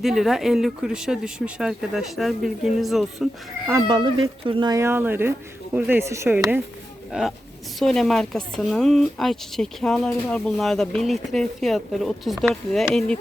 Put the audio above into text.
7 lira 50 kuruşa düşmüş arkadaşlar. Bilginiz olsun. Ha, balı ve turna yağları. Burada ise şöyle Sole markasının ayçiçek yağları var. Bunlar da 1 litre, fiyatları 34 lira 50.